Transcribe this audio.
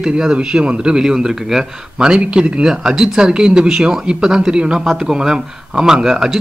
தெரியாத விஷயம் வந்துட்டு வெளியே வந்திருக்குங்க. மனைவிக்கு எதுக்குங்க, அஜித் சாருக்கே இந்த விஷயம் இப்பதான் தெரியும்னா பாத்துக்கோங்களேன். ஆமாங்க, அஜித்.